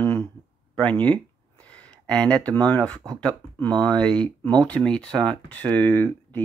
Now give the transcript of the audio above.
Brand new. And at the moment I've hooked up my multimeter to the